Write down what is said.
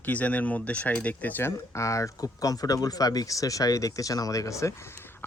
ডিজাইনের মধ্যে শাড়ি দেখতে চান আর খুব কমফোর্টেবল ফ্যাব্রিক্সের শাড়ি দেখতে চান, আমাদের কাছে।